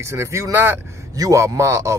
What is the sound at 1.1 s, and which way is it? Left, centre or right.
Speech, right.